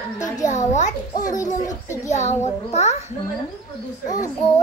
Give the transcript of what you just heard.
Tigyawat? Unggoy na may tigyawat pa? Unggoy?